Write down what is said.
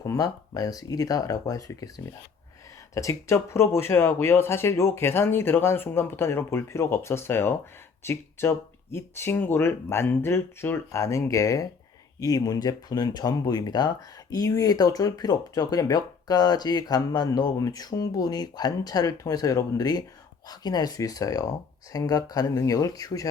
마이너스 1이다 라고 할 수 있겠습니다. 자, 직접 풀어보셔야 하고요. 사실 요 계산이 들어간 순간부터는 이런 볼 필요가 없었어요. 직접 이 친구를 만들 줄 아는 게 이 문제 푸는 전부입니다. 이 위에다 쫄 필요 없죠. 그냥 몇 가지 값만 넣어보면 충분히 관찰을 통해서 여러분들이 확인할 수 있어요. 생각하는 능력을 키우셔야.